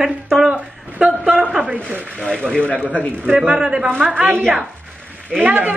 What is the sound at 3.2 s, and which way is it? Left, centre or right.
Speech, centre.